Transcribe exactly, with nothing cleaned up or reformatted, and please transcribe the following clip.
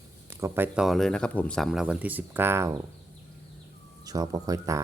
ก็ไปต่อเลยนะครับผมสำหรับวันที่ สิบเก้า ชอบก็ค่อยตาม